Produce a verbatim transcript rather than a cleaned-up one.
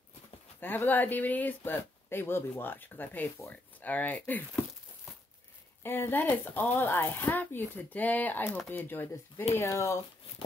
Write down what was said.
I have a lot of D V Ds, but they will be watched because I paid for it. All right. And that is all I have for you today. I hope you enjoyed this video.